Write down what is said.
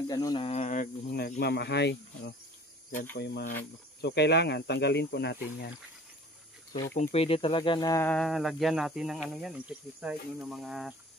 Nagmamahay, ano. Yan po yung mga, so kailangan tanggalin po natin yan. So kung pwede talaga na lagyan natin ng ano yan, insecticide, no, ng mga